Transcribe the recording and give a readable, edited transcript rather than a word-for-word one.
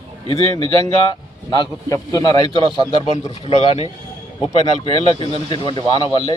ఇది నిజంగా నాకు చెప్తున్న రైతుల సందర్భం దృష్టిలో కానీ 30-40 ఏళ్ల కింద నుంచి ఇటువంటి వాన వల్లే.